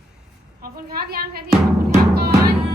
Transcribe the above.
ขอบคุณครับยังแทนที่ขอบคุณครับก่อน